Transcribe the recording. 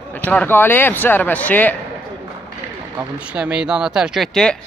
Təkrar Qalib zərbəsi. Qapının üstünə meydana tərk etdi.